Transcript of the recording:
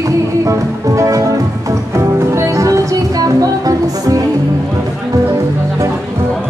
Beijo de caboclo sim.